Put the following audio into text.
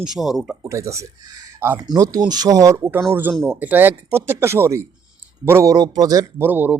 শহর উঠাইতেছে। আর নতুন শহর উঠানোর জন্য এটা প্রত্যেকটা শহরেই বড় বড় প্রজেক্ট, বড় বড়।